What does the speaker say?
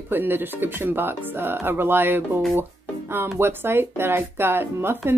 Put in the description box a reliable website that I got muffin